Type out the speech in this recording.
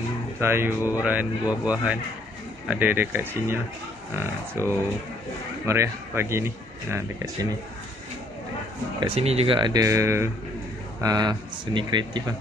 Sayuran, buah-buahan ada dekat sini lah. So meriah pagi ni dekat sini. Kat sini juga ada seni kreatif lah.